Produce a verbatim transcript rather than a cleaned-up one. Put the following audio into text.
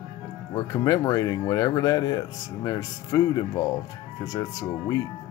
We're commemorating whatever that is, and there's food involved because it's a wheat.